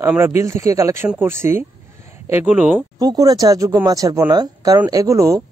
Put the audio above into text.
আমরা বিল থেকে কালেকশন করছি। এগুলো পুকুরে চাষযোগ্য মাছের পোনা, কারণ এগুলো